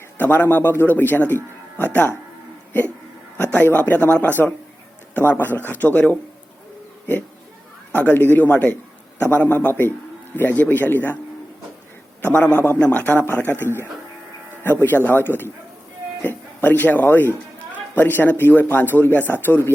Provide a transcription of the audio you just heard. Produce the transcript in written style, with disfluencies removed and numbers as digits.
તમારા મા બાપ જોડે પૈસા નથી હતા, એ હતા એ વાપર્યા તમારા પાછળ, તમારા પાછળ ખર્ચો કર્યો. એ આગળ ડિગ્રીઓ માટે તમારા મા બાપે વ્યાજે પૈસા લીધા. તમારા મા બાપના માથાના પારકા થઈ ગયા. હવે પૈસા લાવવા ચોથી? હે, પરીક્ષા આવે, પરીક્ષાના ફી હોય 500 રૂપિયા, 700 રૂપિયા.